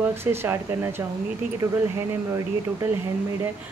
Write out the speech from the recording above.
Work से start करना चाहूँगी, ठीक है। Total hand embroidery है, टोटल हैंडमेड है।